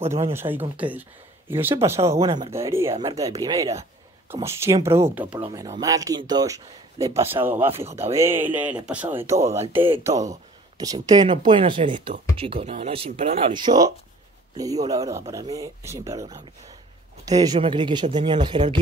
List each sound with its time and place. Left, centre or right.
0.3 s speech: centre
2.9 s speech: right